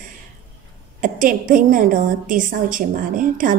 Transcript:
အတင့်ဗိမာန်တော်တည်ဆောက်ချင်ပါတယ်။ ဒါ